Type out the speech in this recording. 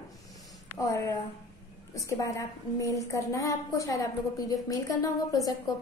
और उसके बाद आप मेल करना है आपको, शायद आप लोगों को PDF mail करना होगा प्रोजेक्ट को।